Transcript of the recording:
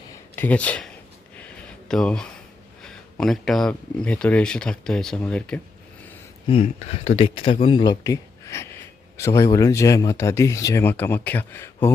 ঠিক আছে, তো অনেকটা ভেতরে এসে থাকতে হয়েছে আমাদেরকে। তো দেখতে থাকুন ব্লগটি। সবাই বলুন জয় মাতা দি, জয় মা কামাখ্যা।